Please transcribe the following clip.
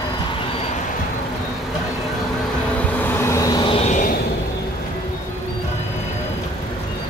(no speech)